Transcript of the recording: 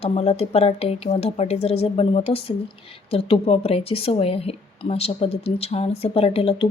आता मला ते पराठे किंवा धपाटे जर जर बनवत असेल तर तूप वापरायची सवय आहे. मग अशा पद्धतीने छान असं पराठ्याला तूप.